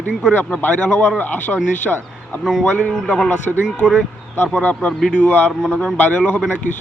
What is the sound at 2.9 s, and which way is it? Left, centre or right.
Speech, centre.